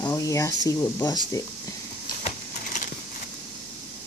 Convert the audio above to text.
Oh yeah, I see what busted.